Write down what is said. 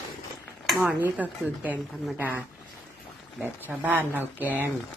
หม้อนี้ก็คือแกงธรรมดา แบบชาวบ้านเราแกง